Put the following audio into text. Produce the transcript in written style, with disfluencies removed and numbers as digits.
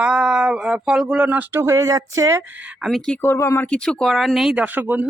ফলগুলো নষ্ট হয়ে যাচ্ছে। আমি কি করব, আমার কিছু করার নেই দর্শক বন্ধু।